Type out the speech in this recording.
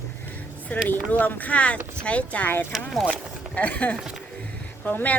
สิริรวมค่าใช้จ่ายทั้งหมด ของแม่